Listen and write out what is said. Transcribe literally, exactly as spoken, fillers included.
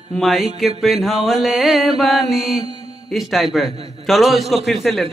माई के पेन्हवले बानी, इस टाइप है। चलो इसको फिर से लेते।